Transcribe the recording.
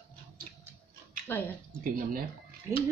Vậy à? กินน้ำแน่